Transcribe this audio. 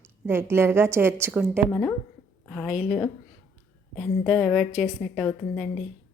రెగ్యులర్గా చేర్చుకుంటే మనం ఆయిల్ ఎంత అవాయిడ్ చేసినట్టు అవుతుందండి.